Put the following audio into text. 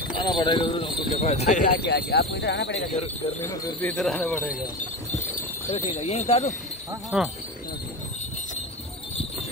आना पड़ेगा तो हमको क्या फायदा है? अच्छा, आपको इधर आना पड़ेगा। गर्मी में फिर भी इधर आना पड़ेगा। चलो ठीक है, यहीं उतार दो। हाँ।